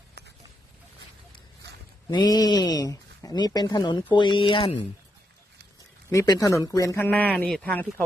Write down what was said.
นี่เป็นถนนเกวียน นี่เป็นถนนเกวียนข้างหน้านี่ทางที่เขา